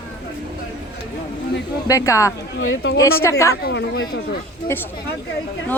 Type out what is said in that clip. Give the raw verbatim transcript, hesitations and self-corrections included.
ಬೇಕಾ? ಎಷ್ಟಕ್ಕ? ಎಷ್ಟು?